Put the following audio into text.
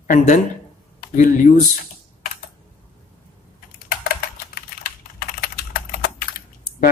And then we'll use